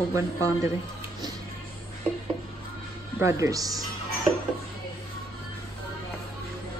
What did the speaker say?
1 pound dire. Brothers.